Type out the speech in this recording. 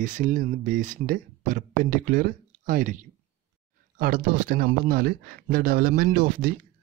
ബേസിന്റെ perpendicular ആയിരിക്കും. അടുത്ത question 54, the development of the